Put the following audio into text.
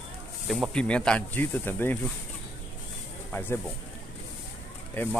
Tem uma pimenta ardida também, viu? Mas é bom. É.